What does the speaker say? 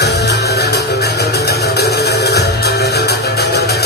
(no speech)